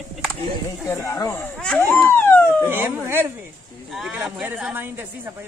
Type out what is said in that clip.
Qué raro. Es mujer, ve. Es que las mujeres son más indecisas.